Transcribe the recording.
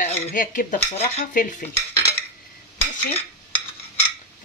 وهي الكبده بصراحة فلفل. ماشي.